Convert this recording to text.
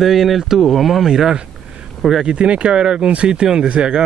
¿Dónde viene el tubo? Vamos a mirar, porque aquí tiene que haber algún sitio donde se haga.